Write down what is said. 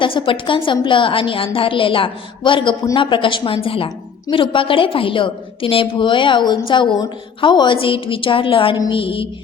तसं पटकन संपलं आणि अंधारलेला वर्ग पुन्हा प्रकाशमान झाला. मी रुपाकडे पाहिलं. तिने भुवया उंचावून "How was it?" विचारलं आणि मी.